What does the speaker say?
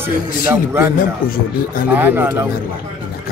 S'il peut même aujourd'hui enlever notre maire là, il n'a.